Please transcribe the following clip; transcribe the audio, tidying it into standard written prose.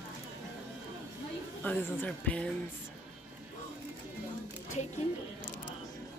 Oh, these ones are pins. Taking.